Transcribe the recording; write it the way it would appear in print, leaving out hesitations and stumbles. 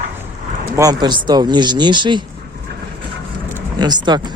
Бампер став ніжніший. Ось так.